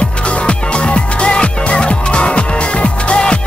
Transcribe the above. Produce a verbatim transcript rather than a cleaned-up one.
(no speech)